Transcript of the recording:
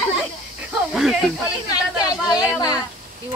Como que.